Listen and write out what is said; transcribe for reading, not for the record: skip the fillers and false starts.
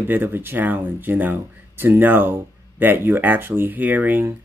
A bit of a challenge, you know, to know that you're actually hearing.